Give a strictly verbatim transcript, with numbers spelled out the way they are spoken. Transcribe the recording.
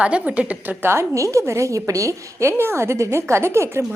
கதை விட்டுட்டு இருக்கா, நீங்க வேற இப்படி என்ன அதுதுன்னு கதை கேட்குற.